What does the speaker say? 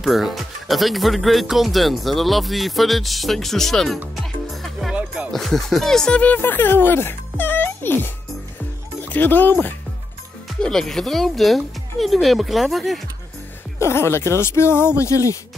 And thank you for the great content and the lovely footage. Thanks to Sven. You're welcome. Hij is daar weer wakker geworden. Hey. Lekkere dromen. Je hebt lekker gedroomd, hè? En nu ben je helemaal klaar wakker. Dan gaan we lekker naar de speelhal met jullie.